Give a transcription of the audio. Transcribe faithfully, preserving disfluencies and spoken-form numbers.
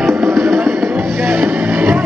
Maniche lunghe.